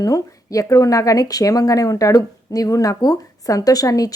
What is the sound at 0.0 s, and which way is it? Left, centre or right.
Speech, left.